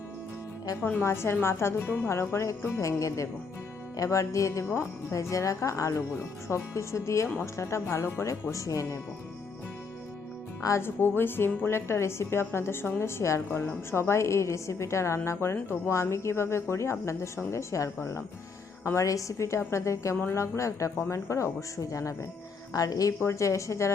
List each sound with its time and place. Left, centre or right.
0.8 s a woman's voice: left
1.0 s a woman's voice: left
3.9 s speech: left
5.1 s a woman's voice: left
8.3 s speech: left
10.8 s a woman's voice: left
22.7 s speech: left
23.2 s speech: left